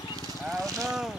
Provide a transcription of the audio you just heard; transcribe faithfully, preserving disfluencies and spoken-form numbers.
হ্যাঁ।